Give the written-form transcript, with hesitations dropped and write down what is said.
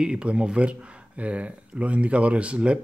Y podemos ver los indicadores LED.